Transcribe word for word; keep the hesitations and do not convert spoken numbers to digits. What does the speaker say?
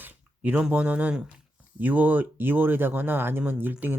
이런 번호는 이월, 이월이 되거나 아니면 일 등이.